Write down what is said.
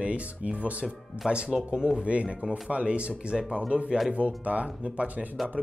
Mês e você vai se locomover, né? Como eu falei, se eu quiser ir para a rodoviária e voltar, no patinete dá para ir.